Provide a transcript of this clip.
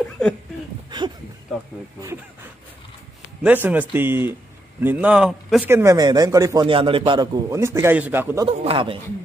Nde semesti ni no, mesken meme, dayon California no lipa roku. Onis tiga yu suka aku, do paham.